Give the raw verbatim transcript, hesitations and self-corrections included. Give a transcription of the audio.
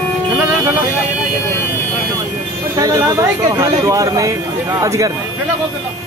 हरिद्वार में अजगर।